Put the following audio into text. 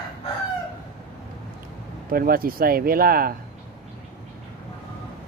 เพิ่นว่าสิใช้เวลา